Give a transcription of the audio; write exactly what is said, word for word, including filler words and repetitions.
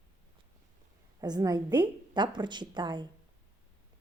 Знайди та прочитай.